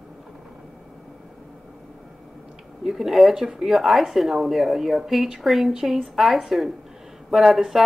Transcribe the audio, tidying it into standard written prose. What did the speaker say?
You can add your icing on there, your peach cream cheese icing. But I decided